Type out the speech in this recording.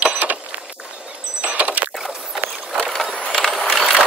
(no speech)